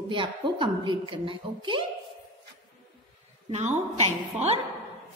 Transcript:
भी आपको कंप्लीट करना है। Okay, now time for.